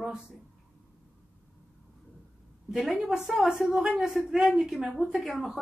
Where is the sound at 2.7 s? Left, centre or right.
Centre.